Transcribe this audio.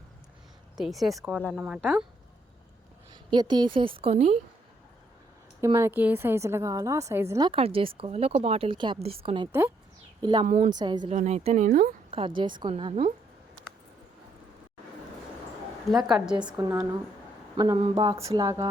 తీసేసుకోవాలన్నమాట. ఇక తీసేసుకొని మనకి ఏ సైజులో కావాలో ఆ సైజులో కట్ చేసుకోవాలి. ఒక బాటిల్ క్యాప్ తీసుకొని అయితే ఇలా మూన్ సైజులోనైతే నేను కట్ చేసుకున్నాను. ఇలా కట్ చేసుకున్నాను. మనం బాక్స్ లాగా.